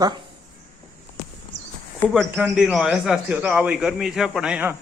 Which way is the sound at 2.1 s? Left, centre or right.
Centre.